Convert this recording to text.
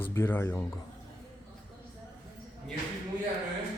Zbierają go. Nie filmujemy.